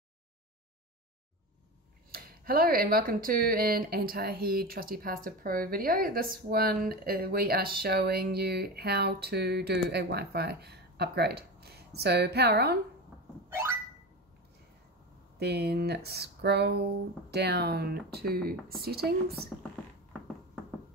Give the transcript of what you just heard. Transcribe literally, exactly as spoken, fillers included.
Hello and welcome to an Anti-Head Trusty Pasta Pro video. This one uh, we are showing you how to do a Wi-Fi upgrade. So power on, then scroll down to settings.